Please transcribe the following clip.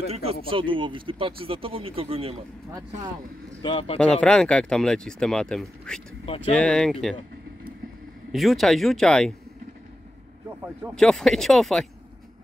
Tylko z przodu łowisz, ty patrzysz, za tobą nikogo nie ma. Patrzałem. Da, Pana Franka jak tam leci z tematem. Pięknie. Ziuciaj, ziuciaj. Ciofaj, ciofaj. Ciofaj, ciofaj.